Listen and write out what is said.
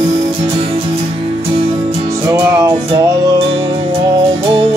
So I'll follow all the